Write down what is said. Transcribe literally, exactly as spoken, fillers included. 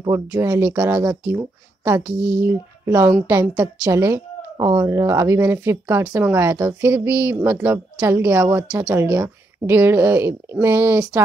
जो है लेकर आ जाती हूँ ताकि लॉन्ग टाइम तक चले। और अभी मैंने फ़्लिपकार्ट से मंगाया था, फिर भी मतलब चल गया, वो अच्छा चल गया। डेढ़ मैं स्टार्ट।